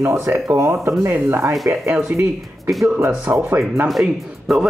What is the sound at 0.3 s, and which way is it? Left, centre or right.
Speech, right.